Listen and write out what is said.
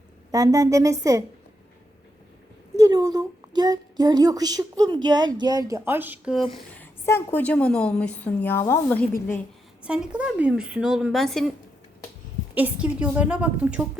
Benden demesi. Gel oğlum gel gel yakışıklım gel gel gel aşkım. Sen kocaman olmuşsun ya vallahi billahi. Sen ne kadar büyümüşsün oğlum. Ben senin eski videolarına baktım, çok.